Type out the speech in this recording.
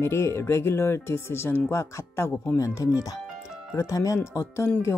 Regular decision과 같다고 보면 됩니다. 그렇다면 어떤 경우